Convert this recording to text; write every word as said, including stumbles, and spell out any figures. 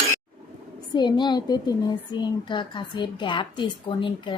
సేమియా అయితే తినేసి ఇంకా కాసేపు గ్యాప్ తీసుకొని ఇంకా.